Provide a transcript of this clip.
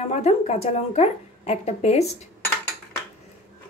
বাদাম, কাঁচা লঙ্কার একটা পেস্ট।